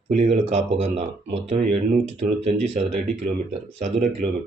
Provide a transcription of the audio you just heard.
புலிகள் காப்பகம் தான். மொத்தம் 895 சதுர கிலோமீட்டர்.